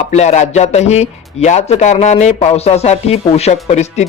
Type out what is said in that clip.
आपल्या राज्यातही याच कारणाने पावसासाठी पोषक परिस्थिती.